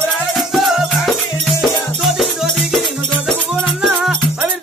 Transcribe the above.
దోతి దోతికి నేను దోసపువ్వునన్నా.